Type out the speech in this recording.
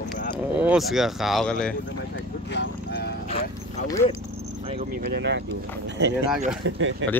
โอ้เสื้อขาวกันเลย ทำไมใส่ชุดเราอะไร อาเวท ไม่ก็มีพญานาคอยู่ พญานาคอยู่ สวัสดี